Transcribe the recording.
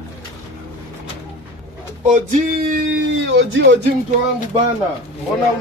Oji, oji, oji mtu wangu bana. Mbona?